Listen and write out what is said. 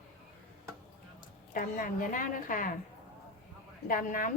ตำน้ำยานางนะคะ ดำน้ำ